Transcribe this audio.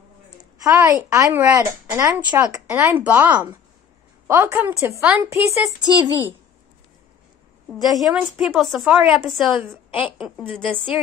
Hi, I'm Red, and I'm Chuck, and I'm Bomb. Welcome to Fun Pieces TV. The Humans People Safari episode of the series.